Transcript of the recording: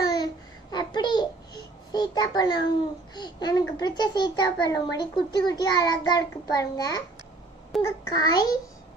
எப்படி சீத்தாப்பழம், எனக்கு பிடிச்ச சீத்தாப்பழம் மாதிரி குட்டி குட்டி அழகா இருக்கு பாருங்க. உங்க காய்.